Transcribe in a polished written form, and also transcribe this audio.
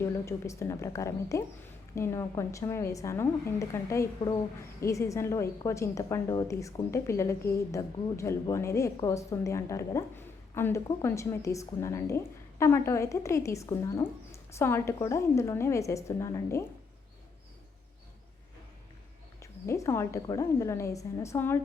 వీడియోలో చూపిస్తున్న ప్రకారం అయితే నేను కొంచెమే వేసాను. ఎందుకంటే ఇప్పుడు ఈ సీజన్లో ఎక్కువ చింతపండు తీసుకుంటే పిల్లలకి దగ్గు జలుబు అనేది ఎక్కువ వస్తుంది అంటారు కదా, అందుకు కొంచెమే తీసుకున్నానండి. టమాటో అయితే 3 తీసుకున్నాను. సాల్ట్ కూడా ఇందులోనే వేసేస్తున్నానండి. చూడండి, సాల్ట్ కూడా ఇందులోనే వేసాను. సాల్ట్.